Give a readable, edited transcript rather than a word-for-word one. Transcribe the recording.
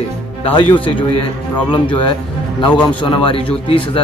दहाइयों से जो ये प्रॉब्लम जो है नौगाम सोनावारी जो 30,000।